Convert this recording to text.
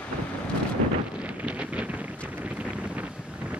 (no speech)